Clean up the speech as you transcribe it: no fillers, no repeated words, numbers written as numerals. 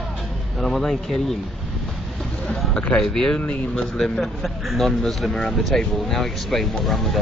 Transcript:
Ramadan Kareem. Okay, the only Muslim, non-Muslim around the table, now explain what Ramadan